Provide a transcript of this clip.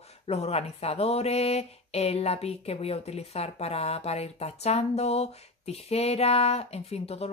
Los organizadores, el lápiz que voy a utilizar para ir tachando, tijeras, en fin, todo.